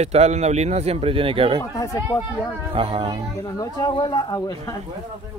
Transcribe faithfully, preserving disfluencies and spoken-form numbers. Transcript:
Está la neblina, siempre tiene que haber. Hasta se secó aquí ya. Ajá. Buenas noches, abuela. Abuela.